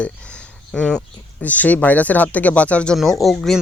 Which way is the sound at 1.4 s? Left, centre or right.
Left.